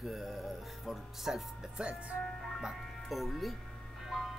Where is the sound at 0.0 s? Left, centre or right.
Centre.